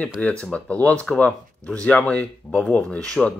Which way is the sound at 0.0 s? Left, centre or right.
Left.